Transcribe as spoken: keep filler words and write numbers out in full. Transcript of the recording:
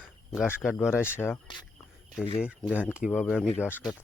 ঘাস কাটবার আইসা এই যে দেখেন কিভাবে আমি ঘাস কাট।